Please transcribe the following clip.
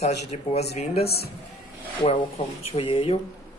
Mensagem de boas-vindas, Welcome to Yale.